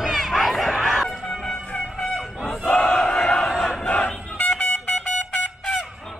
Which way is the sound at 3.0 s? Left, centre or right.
Centre.